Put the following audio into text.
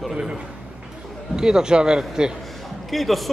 Kiitoksia, Vertti. Kiitos.